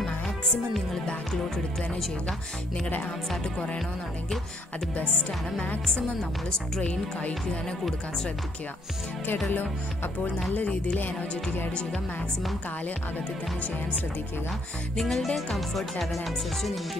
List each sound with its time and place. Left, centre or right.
1.0 s music: centre
6.8 s speech: left
10.5 s speech: left
15.0 s speech: centre